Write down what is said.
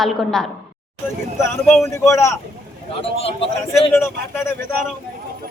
పాల్గొన్నారు. ఇంత అనుభవం ఉండి కూడా అసెంబ్లీలో మాట్లాడే విధానం.